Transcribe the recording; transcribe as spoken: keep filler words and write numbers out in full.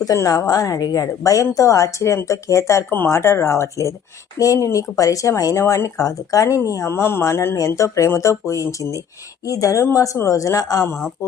వెతుకుతున్నావా అని అడిగాడు. భయంతో ఆశ్చర్యంతో కేతార్కు మాటలు రావట్లేదు. నేను నీకు పరిచయం అయినవాణ్ణి కాదు. కానీ నీ అమ్మమ్మ నన్ను ఎంతో ప్రేమతో పూజించింది. ఈ ధనుర్మాసం రోజున ఆమె.